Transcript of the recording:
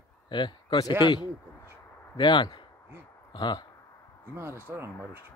E, ko si Dejan ti? Vuković. Dejan? Je. Aha. Ima restoran u Marušćima.